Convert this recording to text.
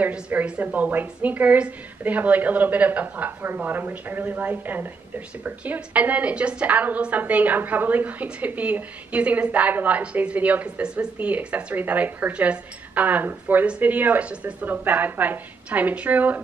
They're just very simple white sneakers. They have like a little bit of a platform bottom, which I really like, and I think they're super cute. And then just to add a little something, I'm probably going to be using this bag a lot in today's video because this was the accessory that I purchased for this video. It's just this little bag by Time and Tru.